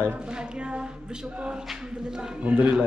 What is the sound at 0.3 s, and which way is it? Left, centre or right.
A man's voice, centre.